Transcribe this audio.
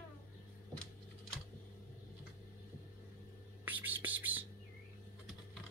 Psst, psst, psst, psst.